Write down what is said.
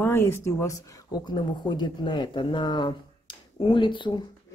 Если у вас окна выходят на улицу.